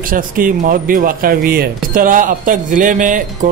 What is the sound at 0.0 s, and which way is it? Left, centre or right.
Speech, right.